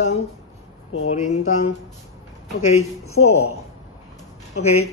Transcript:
无铃铛，OK，4，OK。